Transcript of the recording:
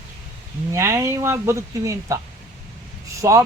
ನ್ಯಾಯವಾಗಿ ಬದುಕ್ತೀವಿ ಅಂತ.